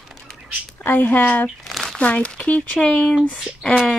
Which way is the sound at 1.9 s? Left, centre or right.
Left.